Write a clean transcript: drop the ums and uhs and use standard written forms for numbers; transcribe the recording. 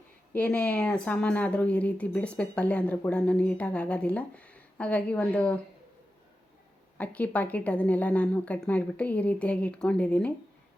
ಏನೇ ಸಾಮಾನಾದರೂ ಈ ರೀತಿ ಬಿಡಿಸ್ಬೇಕು ಪಲ್ಯ ಅಂದರೂ ಕೂಡ ನೀಟಾಗಿ ಆಗೋದಿಲ್ಲ. ಹಾಗಾಗಿ ಒಂದು ಅಕ್ಕಿ ಪಾಕಿಟ್ ಅದನ್ನೆಲ್ಲ ನಾನು ಕಟ್ ಮಾಡಿಬಿಟ್ಟು ಈ ರೀತಿಯಾಗಿ ಇಟ್ಕೊಂಡಿದ್ದೀನಿ.